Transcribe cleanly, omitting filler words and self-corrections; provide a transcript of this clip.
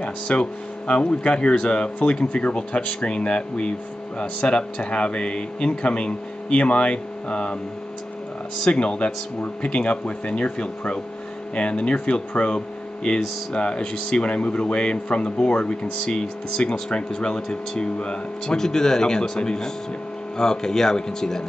Yeah, so what we've got here is a fully configurable touchscreen that we've set up to have a incoming EMI signal that's we're picking up with a nearfield probe. And the nearfield probe is, as you see when I move it away and from the board, we can see the signal strength is relative to Why don't you do that again? I do that? Yeah. Okay, yeah, we can see that now.